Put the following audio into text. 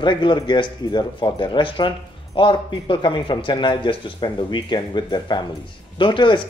Regular guests either for their restaurant or people coming from Chennai just to spend the weekend with their families. The hotel is